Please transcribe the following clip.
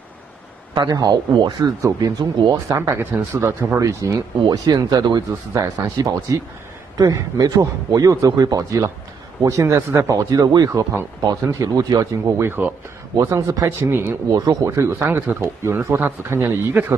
大家好，我是走遍中国300个城市的车牌旅行，我现在的位置是在陕西宝鸡。对，没错，我又折回宝鸡了。我现在是在宝鸡的渭河旁，宝成铁路就要经过渭河。我上次拍秦岭，我说火车有3个车头，有人说他只看见了一个车。